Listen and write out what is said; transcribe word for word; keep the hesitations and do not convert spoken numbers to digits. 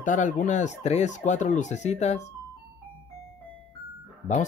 Algunas tres, cuatro lucecitas. Vamos.